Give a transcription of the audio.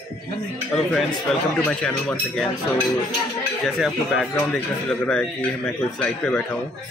Hello friends, welcome to my channel once again. So जैसे आपको background देखने से लग रहा है कि मैं कोई फ़्लाइट पे बैठा हूँ।